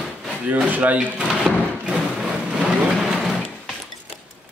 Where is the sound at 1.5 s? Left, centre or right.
Centre.